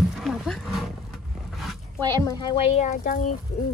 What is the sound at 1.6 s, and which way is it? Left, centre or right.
Dog, centre.